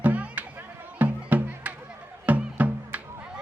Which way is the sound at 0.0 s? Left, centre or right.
Right.